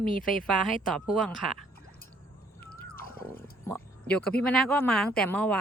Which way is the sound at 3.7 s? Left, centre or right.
Centre.